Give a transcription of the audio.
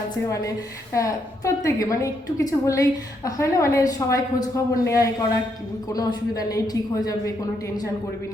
আছে, মানে প্রত্যেকে মানে একটু কিছু হলেই হয় না, মানে সবাই খোঁজ খবর নেওয়া, এ করা, কোনো অসুবিধা নেই, ঠিক হয়ে যাবে, কোনো টেনশন করবি না।